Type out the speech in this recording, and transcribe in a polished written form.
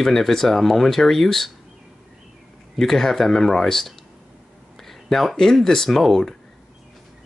Even if it's a momentary use, you can have that memorized. Now in this mode,